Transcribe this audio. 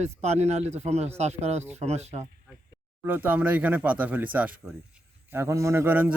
পানি না হলে তো সমস্যা, চাষ করার সমস্যা। মূলত আমরা এখানে পাতা ফেলি চাষ করি। এখন মনে করেন যে।